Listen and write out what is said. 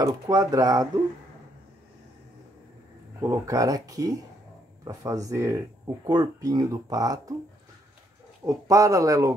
O quadrado, colocar aqui para fazer o corpinho do pato. O paralelo.